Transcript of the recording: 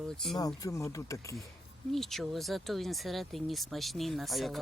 Ну, а в цьому году такі. Нічого, зато він всередині смачний на А яка салат.